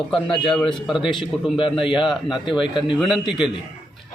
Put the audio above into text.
लोकांना ज्यावेळेस परदेशी कुटुंबियांना ह्या नातेवाईकांनी विनंती केली.